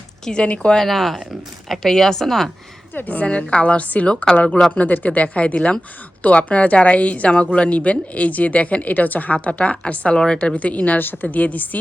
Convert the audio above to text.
কি জানি কয় না, একটা ইয়ে আছে না, ডিজাইনের কালার ছিল, কালারগুলো আপনাদেরকে দেখাই দিলাম। তো আপনারা যারা এই জামাগুলো নেবেন, এই যে দেখেন এটা হচ্ছে হাতাটা, আর সালোয়ার এটার ভিতরে ইনারের সাথে দিয়ে দিচ্ছি।